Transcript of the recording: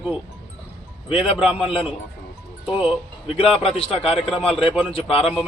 వేద బ్రాహ్మణులను తో విగ్రహ ప్రతిష్ఠ కార్యక్రమాలు రేపటి నుంచి ప్రారంభం.